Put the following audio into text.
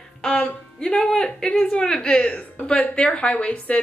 You know what? It is what it is. But they're high-waisted.